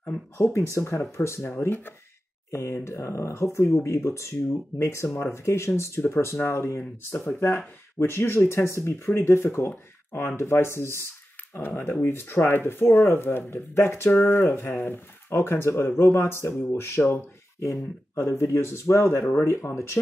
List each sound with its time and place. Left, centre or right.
0.0 s speech: left
1.7 s speech: left
2.5 s speech: left
11.5 s speech: left